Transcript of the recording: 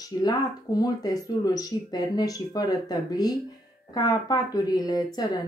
Și lat, cu multe suluri și perne și fără tăblii, ca paturile.